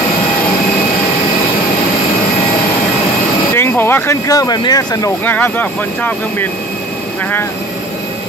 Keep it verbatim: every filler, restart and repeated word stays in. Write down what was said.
จริงผมว่าขึ้นเครื่องแบบนี้สนุกนะครับสำหรับคนชอบเครื่องบิน นะฮะ